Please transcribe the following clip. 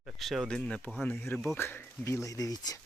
Так, ще один непоганий грибок, білий, дивіться.